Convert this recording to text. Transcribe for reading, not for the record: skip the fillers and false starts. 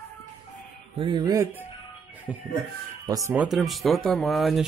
Привет. Посмотрим, что там Аня.